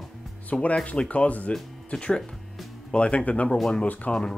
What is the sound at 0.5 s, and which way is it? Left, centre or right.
Speech, left.